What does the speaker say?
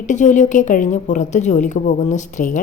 വീട്ടുജോലിയൊക്കെ കഴിഞ്ഞ് പുറത്ത് ജോലിക്ക് പോകുന്ന സ്ത്രീകൾ.